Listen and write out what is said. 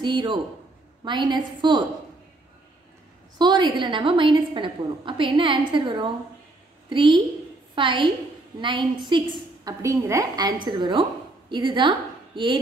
0 minus 4 4 இதில் நம்ம minus பண்ண போகிறோம். அப்போ என்ன ஆன்சர் வரும்? 3 5 9 6 அப்படிங்கிற ஆன்சர் வரும். இதுதான்.